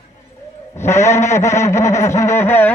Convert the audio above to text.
सर्वांनी एका रांगेमध्ये बसून घ्यायचं आहे.